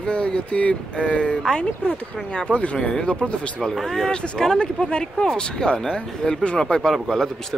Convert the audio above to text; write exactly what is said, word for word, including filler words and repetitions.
Γιατί, ε, Α, είναι η πρώτη χρονιά. Πρώτη χρονιά, είναι το πρώτο φεστιβάλ γραβιέρας. Α, σας κάναμε και ποδαρικό. Φυσικά, ναι. Ελπίζουμε να πάει πάρα πολύ καλά, το πιστεύω.